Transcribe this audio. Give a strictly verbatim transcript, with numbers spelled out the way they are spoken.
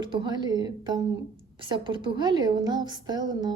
Португалії, там вся Португалія, вона встелена.